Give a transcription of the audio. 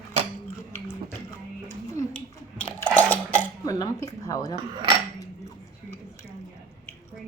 เหมือนน้ำพริกเผาเนาะ